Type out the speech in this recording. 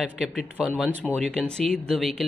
I've kept it for once more. You can see the vehicle.